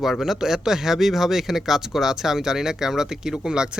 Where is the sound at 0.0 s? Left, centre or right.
Centre.